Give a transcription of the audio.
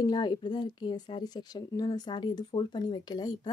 இப்படி தான் இருக்குது என் சாரீ செக்ஷன். இன்னும் நான் சாரீ எதுவும் ஃபோல்ட் பண்ணி வைக்கல. இப்போ.